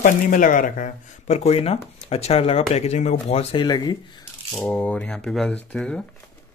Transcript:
पन्नी में लगा रखा है, पर कोई ना, अच्छा लगा, पैकेजिंग मेरे को बहुत सही लगी। और यहाँ पे भी आ सकते हैं।